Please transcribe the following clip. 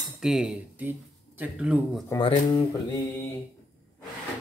Oke, dicek dulu. Kemarin beli.